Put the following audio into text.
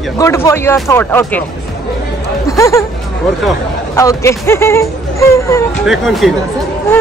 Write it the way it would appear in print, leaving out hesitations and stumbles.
Good for your throat. Okay. For cough. Okay. Take 1 kilo.